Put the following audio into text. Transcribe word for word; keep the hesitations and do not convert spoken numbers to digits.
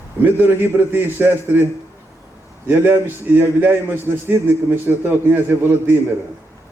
Ми, дорогі брати і сестри, являємось наслідниками святого князя Володимира.